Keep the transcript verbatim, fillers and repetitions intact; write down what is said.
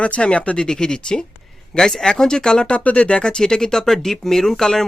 আছে, আমি আপনাদের দেখিয়ে দিচ্ছি। গাইস, এখন যে কালারটা আপনাদের দেখাচ্ছি এটা কিন্তু আপনার ডিপ মেরুন কালারের।